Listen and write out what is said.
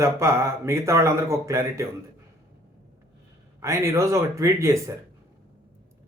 తప్ప మిగతా వాళ్ళందరికీ ఒక క్లారిటీ ఉంది. ఆయన ఈరోజు ఒక ట్వీట్ చేశారు.